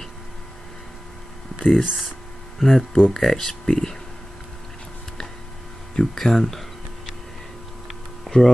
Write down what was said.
This netbook HP. You can grow.